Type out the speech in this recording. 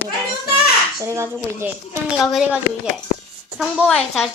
그래가지고 이제 형이가 그래가지고 이제 평범하게 잘.